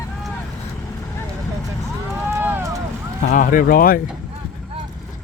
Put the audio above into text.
เรียบร้อย